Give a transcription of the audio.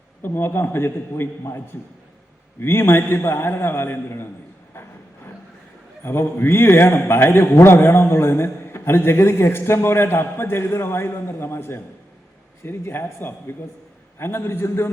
അപ്പം നോക്കാൻ വെച്ചിട്ട് പോയി മാറ്റി. വി മാറ്റിയപ്പോൾ ആരടാ ബാലേന്ദ്രനാന്ന്. അപ്പോൾ വി വേണം, ഭാര്യ കൂടെ വേണം എന്നുള്ളതിന് അത് ജഗതിക്ക് എക്സ്റ്റംപോറായിട്ട് അപ്പം ജഗതിയുടെ വായിൽ വന്നൊരു തമാശയാണ്. ശരിക്കും hats off, because അങ്ങനൊരു ചിന്ത.